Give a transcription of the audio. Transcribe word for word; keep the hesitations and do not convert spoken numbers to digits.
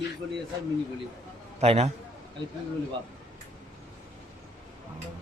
তাই না?